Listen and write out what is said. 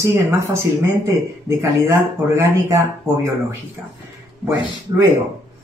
Más fácilmente de calidad orgánica o biológica. Bueno, luego.